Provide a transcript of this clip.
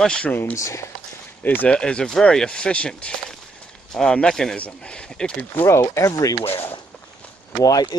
Mushrooms is a very efficient mechanism. It could grow everywhere. Why